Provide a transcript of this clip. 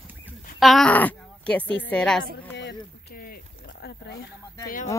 Ah, que sí serás.